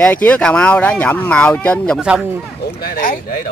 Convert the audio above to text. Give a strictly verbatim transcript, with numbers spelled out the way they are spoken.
Ghe chiếu Cà Mau đã nhuộm màu trên dòng sông. Uống cái đi để.